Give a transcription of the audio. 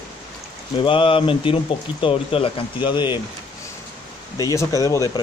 Me va a mentir un poquito ahorita la cantidad de yeso que debo de preparar.